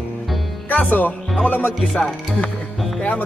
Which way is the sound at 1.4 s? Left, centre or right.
Left.